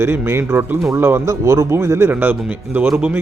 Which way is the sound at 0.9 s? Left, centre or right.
Right.